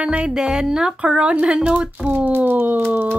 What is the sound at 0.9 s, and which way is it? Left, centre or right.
Speech, right.